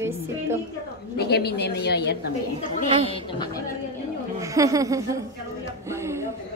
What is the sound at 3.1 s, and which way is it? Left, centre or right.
Speech, centre.